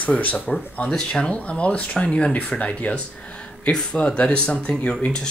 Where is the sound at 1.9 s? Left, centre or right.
Left.